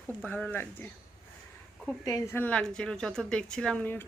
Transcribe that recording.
খুব ভালো লাগছে, খুব টেনশন লাগছিল যত দেখছিলাম নিউজ।